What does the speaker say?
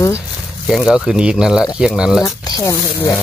แข็งก็เอาขึ้นอีกนั่นละ เคียงนั่นละ แทงให้เรื่อย